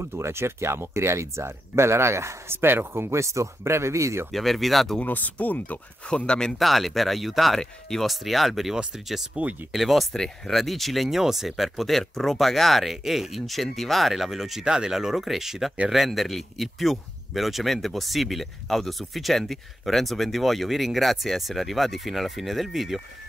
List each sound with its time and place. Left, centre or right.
0.0 s speech: right
2.6 s speech: right
4.3 s speech: centre
5.0 s speech: left
6.0 s speech: centre
6.6 s speech: centre
9.3 s speech: centre
9.7 s speech: centre
10.1 s speech: centre